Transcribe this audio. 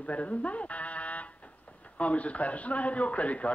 Better than that. Oh, Mrs. Patterson, I have your credit card.